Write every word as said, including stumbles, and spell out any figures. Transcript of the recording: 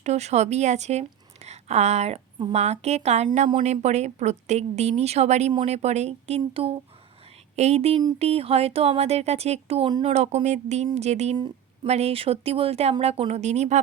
সবই আছে। আর মাকে কার না মনে পড়ে, প্রত্যেক দিনই সবারই মনে পড়ে, কিন্তু এই দিনটি হয়তো আমাদের কাছে একটু অন্য রকমের দিন, যেদিন মানে সত্যি বলতে আমরা কোনো দিনই ভাব।